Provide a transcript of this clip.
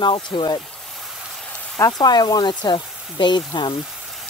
Smell to it. That's why I wanted to bathe him.